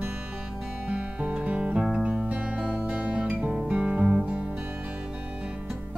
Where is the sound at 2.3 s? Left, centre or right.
Right.